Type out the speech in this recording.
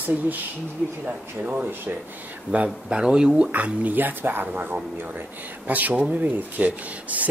یه شیریه که در کنارشه و برای او امنیت به ارمغان میاره. پس شما می‌بینید که.